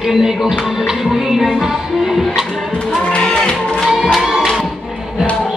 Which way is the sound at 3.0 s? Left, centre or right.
Left.